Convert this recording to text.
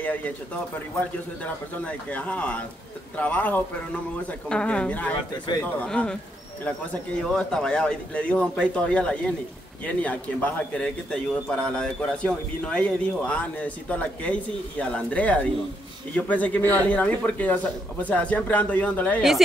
Ella había hecho todo, pero igual yo soy de la persona de que, ajá, trabajo, pero no me gusta como que, mira, este hizo todo, ajá. Y la cosa es que yo estaba allá, y le dijo Don Pey todavía a la Jenny, Jenny, ¿a quién vas a querer que te ayude para la decoración? Y vino ella y dijo, ah, necesito a la Casey y a la Andrea, dijo. Y yo pensé que me iba a elegir a mí porque yo, o sea, siempre ando ayudándole a ella.